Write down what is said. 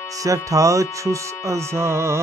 سٮ۪ٹھاہ چھُس عذاب۔